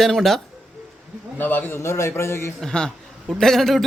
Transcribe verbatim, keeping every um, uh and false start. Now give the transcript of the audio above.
കൊണ്ടാ. എന്നാ ബാക്കി തിന്നവരുടെ അഭിപ്രായം നോക്കി. ആ, ഫുഡ് എങ്ങനെ?